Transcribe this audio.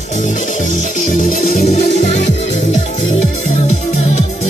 In the night, in my dreams, I will.